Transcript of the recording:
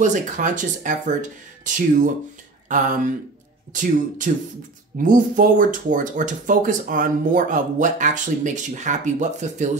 Was a conscious effort to move forward towards or to focus on more of what actually makes you happy, what fulfills